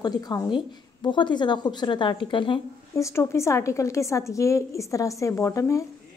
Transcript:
को दिखाऊंगी। बहुत ही ज़्यादा खूबसूरत आर्टिकल है। इस to piece article के साथ ये इस तरह से बॉटम है।